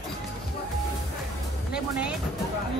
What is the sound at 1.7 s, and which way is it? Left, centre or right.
Speech, centre.